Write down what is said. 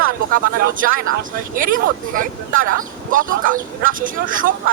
আর বোকা বানানো যায় না। এরই মধ্যে তারা গতকাল রাষ্ট্রীয় শোক।